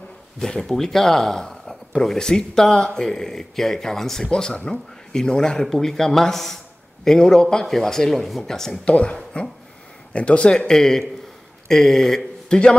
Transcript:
De república progresista que avance cosas, ¿no? Y no una república más en Europa que va a hacer lo mismo que hacen todas, ¿no? Entonces, estoy llamando